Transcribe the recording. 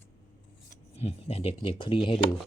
เดี๋ยวคลี่ให้ดู